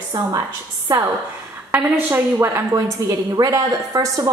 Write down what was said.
So much. So I'm going to show you what I'm going to be getting rid of. First of